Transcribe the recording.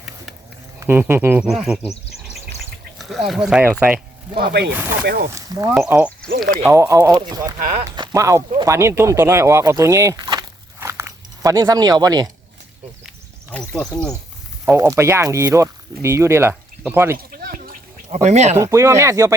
ใส่เอาใส่ พ่อไปนี่พ่อไปห้อง เอา ลงบ่ดิ เอา ถอดขา มาเอาปลานิ่นตุ้มตัวน้อยออกเอาตัวนี้ปลานิ่นซ้ำเหนียวป่ะนี่ เอาตัวสักหนึ่ง เอาไปย่างดีรสดีอยู่เด้ล่ะก็พอได้ เอาไปแม่ เอาถุงปุ๋ยมาแม่เสียวไป